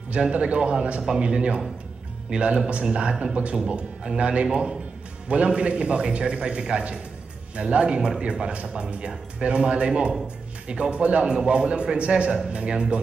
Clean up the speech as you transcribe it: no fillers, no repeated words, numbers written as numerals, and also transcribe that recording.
Diyan talaga ako hanga sa pamilya niyo. Nilalampasan lahat ng pagsubok. Ang nanay mo, walang pinag-iba kay Cherry Pie Picache na laging martir para sa pamilya. Pero malay mo, ikaw pala ang nawawalang prinsesa ng Yandon.